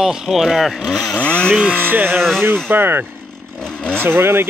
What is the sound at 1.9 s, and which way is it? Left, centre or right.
Speech, right.